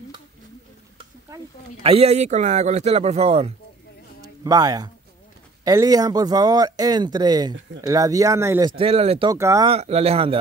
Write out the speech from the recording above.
Ahí, con la Estela, por favor. Vaya. Elijan, por favor, entre la Diana y la Estela. Le toca a la Alejandra.